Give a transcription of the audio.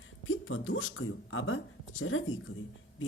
Під подушкою або в черевикові.